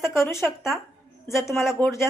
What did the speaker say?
करू शकता जर तुम्हाला गोड जास्त.